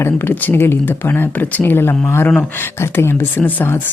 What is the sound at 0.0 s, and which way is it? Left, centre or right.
Speech, left.